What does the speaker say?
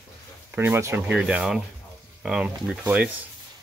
Pretty much from here down, replace.